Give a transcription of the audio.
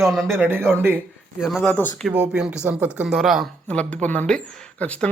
ఉండండి, రెడీగా ఉండి ఈ అన్నదాత సుఖీభవ పిఎం కిసాన్ పథకం ద్వారా లబ్ధి పొందండి ఖచ్చితంగా.